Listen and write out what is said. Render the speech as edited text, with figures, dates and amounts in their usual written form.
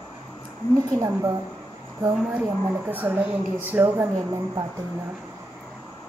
இன்றைக்கி நம்ம கௌமாரி அம்மனுக்கு சொல்ல வேண்டிய ஸ்லோகன் என்னன்னு பார்த்தீங்கன்னா,